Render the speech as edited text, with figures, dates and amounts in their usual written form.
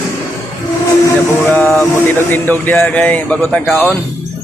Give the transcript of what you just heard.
Hindi po ka mutindog-tindog diya kay bagotang kaon.